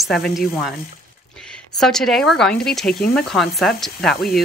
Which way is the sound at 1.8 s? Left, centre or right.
Centre.